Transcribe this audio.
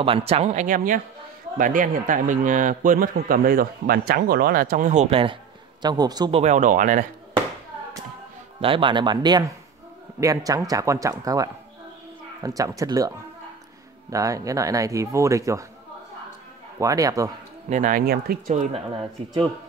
Bản trắng anh em nhé. Bản đen hiện tại mình quên mất không cầm đây rồi. Bản trắng của nó là trong cái hộp này này, trong hộp Super Bell đỏ này này. Đấy, bản này bản đen. Đen trắng chả quan trọng các bạn, quan trọng chất lượng. Đấy, cái loại này thì vô địch rồi, quá đẹp rồi, nên là anh em thích chơi nào là chỉ chơi.